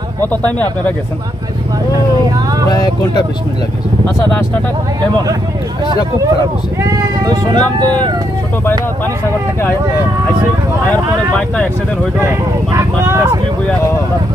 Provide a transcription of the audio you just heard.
কত টাইমে আপনারা গেছেন? প্রায় 1 ঘন্টা 20 মিনিট লাগে। আচ্ছা, রাস্তাটা কেমন? রাস্তা খুব খারাপ হয়েছে। তো শুনলাম যে ছোট ভাইরা পানিসাগর থেকে আইসে, আয়ার পরে বাইকটা অ্যাক্সিডেন্ট হইলো, মানে মাটিটা স্লিপ হইয়া।